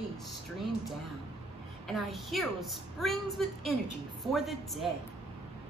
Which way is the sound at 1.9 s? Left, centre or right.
Centre.